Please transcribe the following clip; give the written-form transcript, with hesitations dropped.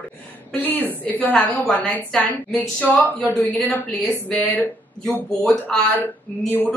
Please, if you're having a one night stand, make sure you're doing it in a place where you both are new to